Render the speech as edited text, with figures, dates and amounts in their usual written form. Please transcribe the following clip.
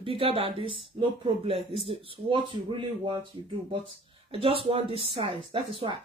Bigger than this, no problem. It's what you really want, you do. But I just want this size. That is why.